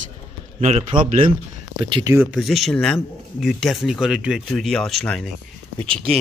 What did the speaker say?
Not a problem, but to do a position lamp, you definitely got to do it through the arch lining, which again